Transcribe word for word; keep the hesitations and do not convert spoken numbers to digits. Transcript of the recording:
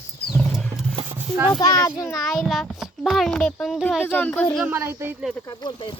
बघा, अजून आईला भांडे पण धुवायचे घरी. मला इथं इथलं इथं काय बोलता येत.